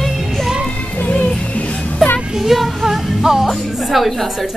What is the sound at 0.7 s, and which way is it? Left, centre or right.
Music, left.